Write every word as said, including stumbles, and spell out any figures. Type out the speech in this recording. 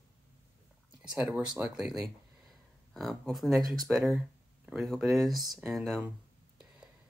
It's had worse luck lately. Um, hopefully next week's better. I really hope it is. And, um,